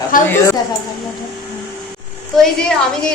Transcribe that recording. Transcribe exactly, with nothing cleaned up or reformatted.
ফালতু দেখা। তো এই যে আমি যে।